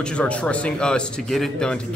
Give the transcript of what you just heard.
Coaches are trusting us to get it done, to